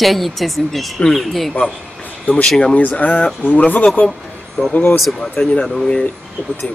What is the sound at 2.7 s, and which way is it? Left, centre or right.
Speech, left.